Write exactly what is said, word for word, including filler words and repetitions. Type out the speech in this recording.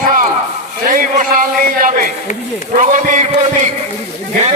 সেই মশাল নিয়ে যাবে প্রগতির প্রতীক।